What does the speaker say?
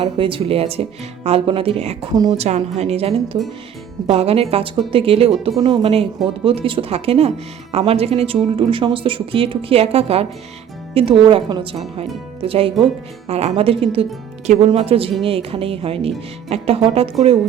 হয়ে ঝুলে আছে। আলপনাদির এখনও চান হয়নি জানেন তো। বাগানের কাজ করতে গেলে ওর তো কোনো মানে হোঁতবোধ কিছু থাকে না। আমার যেখানে চুল টুল সমস্ত শুকিয়ে টুকিয়ে একাকার, কিন্তু ওর এখনও চান হয়নি। তো যাই হোক, আর আমাদের কিন্তু কেবলমাত্র ঝিঙে এখানেই হয়নি, একটা হঠাৎ করে।